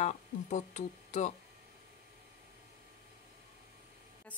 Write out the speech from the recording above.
Un po' tutto.